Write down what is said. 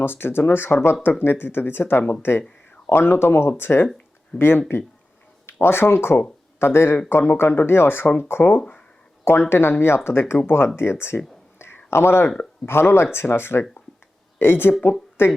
নষ্টের জন্য সর্বাত্মক নেতৃত্ব দিচ্ছে, তার মধ্যে অন্যতম হচ্ছে বিএনপি। অসংখ্য তাদের কর্মকাণ্ড নিয়ে অসংখ্য কন্টেন্ট আমি আপনাদেরকে উপহার দিয়েছি। আমার আর ভালো লাগছে না আসলে। এই যে প্রত্যেক